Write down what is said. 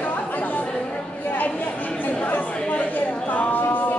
And yet you just want to get involved.